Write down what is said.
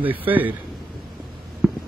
They fade.